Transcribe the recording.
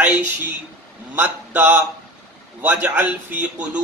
ऐशी मद्दा वजअल फी।